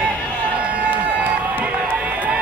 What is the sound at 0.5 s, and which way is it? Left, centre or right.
Run, right.